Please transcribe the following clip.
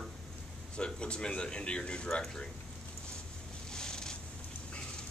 So it puts them into your new directory.